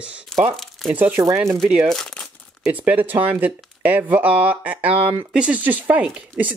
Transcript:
But in such a random video, it's better time than ever. This is just fake.